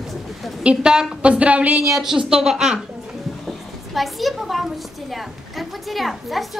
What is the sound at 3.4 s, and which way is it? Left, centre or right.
A woman's voice, centre.